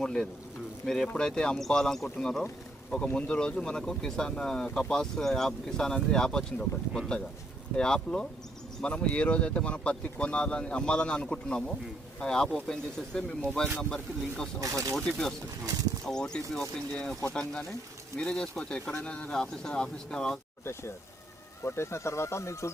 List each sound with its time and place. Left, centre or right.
0.0 s speech: centre
14.6 s speech: right
14.9 s speech: centre
21.6 s speech: left